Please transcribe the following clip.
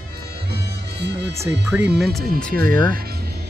I would say pretty mint interior.